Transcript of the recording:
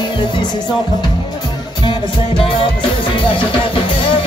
This is all and I say that love is but you never.